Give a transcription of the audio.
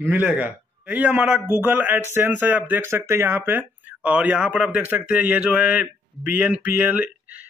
मिलेगा। यही हमारा गूगल एडसेंस है, आप देख सकते हैं यहाँ पे। और यहाँ पर आप देख सकते हैं ये जो है BNPL।